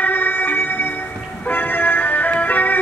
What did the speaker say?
(no speech)